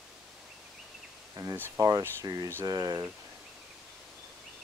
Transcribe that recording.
And this forestry reserve.